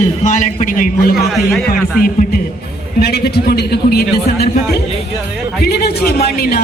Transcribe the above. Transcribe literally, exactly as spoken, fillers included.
காலாட்படைகள் மூலமாக ஏற்பாடு செய்யப்பட்டு நடைபெற்றுக் கொண்டிருக்கக்கூடிய இந்த சந்தர்ப்பத்தில் கிளிநொச்சி மண்ணின்.